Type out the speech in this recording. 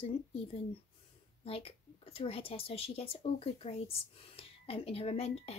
Even like through her test, so she gets all good grades in her